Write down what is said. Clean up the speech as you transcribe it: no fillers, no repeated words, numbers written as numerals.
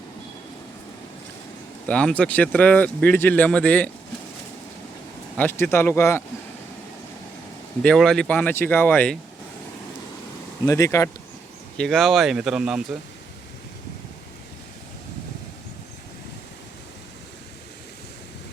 तर आमचं क्षेत्र बीड जिल्ह्यामध्ये आष्टी तालुका देवळाली पानाची गाव आहे. नदीकाठ हे गाव आहे मित्रांनो आमचं.